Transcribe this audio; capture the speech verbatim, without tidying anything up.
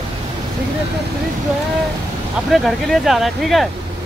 Signature bridge जो है अपने घर के लिए जा रहा है, ठीक है।